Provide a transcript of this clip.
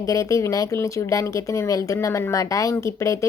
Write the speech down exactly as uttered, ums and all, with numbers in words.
దగ్గర అయితే వినాయకుల్ని చూడడానికి అయితే మేము వెళ్తున్నాం అనమాట. ఇంక ఇప్పుడైతే.